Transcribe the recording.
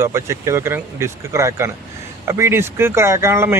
അപ്പോൾ ചെക്ക് ചെയ്ത് നോക്കിയാൽ ഡിസ്ക് ക്രാക്കാണ്. അപ്പോൾ ഈ ഡിസ്ക് ക്രാക്കാനുള്ള.